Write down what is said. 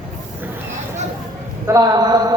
चला.